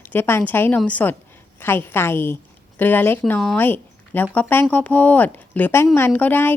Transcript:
เจ๊ปานใช้นมสด ไข่ไก่ เกลือเล็กน้อย แล้วก็แป้งข้าวโพด หรือแป้งมันก็ได้